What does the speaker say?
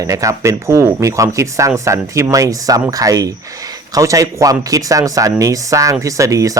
นะครับเป็นผู้มีความคิดสร้างสรรค์ที่ไม่ซ้ำใคร เขาใช้ความคิดสร้างสรรค์นี้สร้างทฤษฎีส